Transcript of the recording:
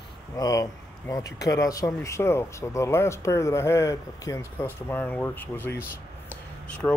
Why don't you cut out some yourself? So the last pair that I had of Ken's Custom Ironworks was these scroll.